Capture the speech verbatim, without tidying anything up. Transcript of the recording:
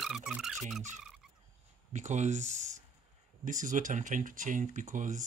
I'm trying to change, because this is what I'm trying to change, because.